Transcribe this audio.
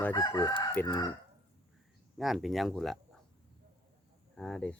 ว่าสิปลูกเป็นงานเป็นหยังพู้นละ หาได้